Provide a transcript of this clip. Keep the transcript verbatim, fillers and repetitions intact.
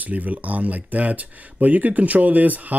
Leave it on like that. But you could control this how